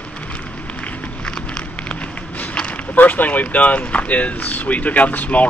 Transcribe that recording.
The first thing we've done is we took out the small